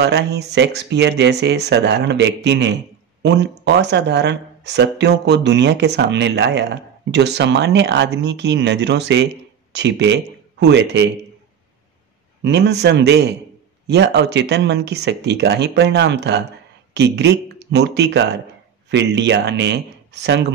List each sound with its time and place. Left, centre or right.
0.0 s speech: right
12.4 s speech: right